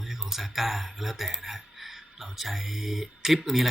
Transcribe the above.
ของซาก้าก็แล้วแต่นะฮะ เราใช้คลิปตรงนี้